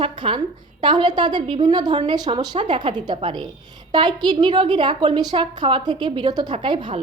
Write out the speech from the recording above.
খান তাহলে তাদের বিভিন্ন ধরনের সমস্যা দেখা দিতে পারে। তাই কিডনি রোগীরা কলমি শাক খাওয়া থেকে বিরত থাকাই ভালো।